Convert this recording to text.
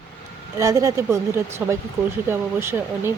রাধে রাধে বন্ধুরা, সবাইকে কৌশিকী অমাবস্যা অনেক।